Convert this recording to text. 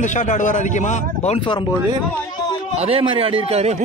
இந்த ஷாட் ஆடுவார் அதிகமாக பவுன்ஸ் வரும்போது. அதே மாதிரி ஆடி இருக்காரு.